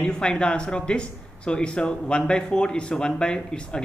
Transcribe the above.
You find the answer of this? So it's a 1 by 4, it's a 1 by, it's again.